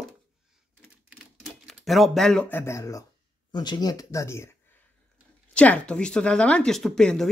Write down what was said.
Però bello è bello, non c'è niente da dire. Certo, visto da davanti è stupendo.